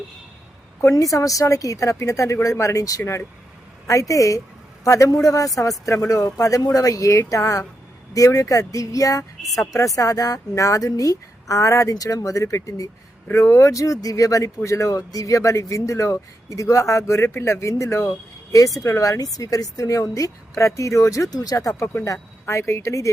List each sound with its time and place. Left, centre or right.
0.8 s speech: left
13.3 s speech: left